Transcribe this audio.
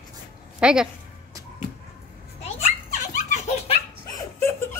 Tiger.